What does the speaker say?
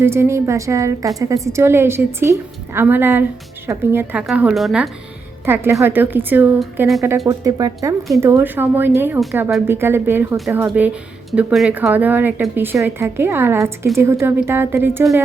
দুজনেই বাসার কাছাকাছি চলে এসেছি। আমার আর শপিংয়ে থাকা হলো না, থাকলে হয়তো কিছু কেনাকাটা করতে পারতাম, কিন্তু ওর সময় নেই, ওকে আবার বিকালে বের হতে হবে, দুপুরে খাওয়া দাওয়ার একটা বিষয় থাকে। আর আজকে যেহেতু আমি তাড়াতাড়ি চলে